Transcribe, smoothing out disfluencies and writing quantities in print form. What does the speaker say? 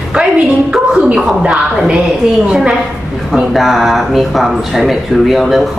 ก็ MV นี้ก็คือมีความ dark เลยแม่ จริง ใช่ไหม มีความ dark มีความใช้ material เรื่องข